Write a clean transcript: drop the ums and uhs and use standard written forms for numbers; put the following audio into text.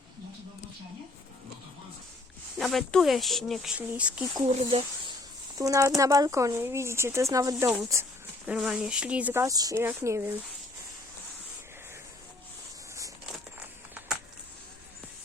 Nawet tu jest śnieg śliski, kurde. Tu nawet na balkonie, widzicie, to jest nawet dowód. Normalnie ślizgać się jak nie wiem.